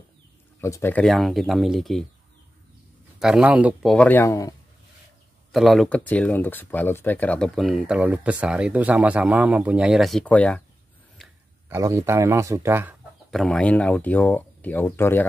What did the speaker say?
loudspeaker yang kita miliki. Karena untuk power yang terlalu kecil untuk sebuah loudspeaker ataupun terlalu besar itu sama-sama mempunyai resiko ya. Kalau kita memang sudah bermain audio di outdoor ya.